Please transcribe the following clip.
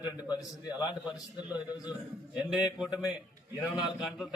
పరిస్థితి. అలాంటి పరిస్థితుల్లో ఈరోజు ఎన్డీఏ కూటమి 24 గంటలు.